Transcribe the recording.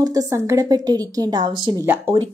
ഓർത്ത് സങ്കടപ്പെട്ടിരിക്കേണ്ട ആവശ്യമില്ല.